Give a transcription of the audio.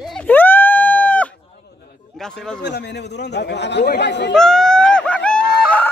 গাছে বাজবো।